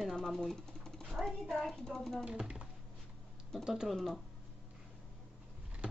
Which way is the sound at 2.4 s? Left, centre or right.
Centre.